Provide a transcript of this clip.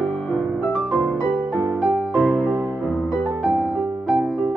(no speech)